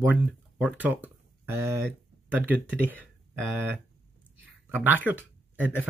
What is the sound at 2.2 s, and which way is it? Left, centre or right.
Speech, centre.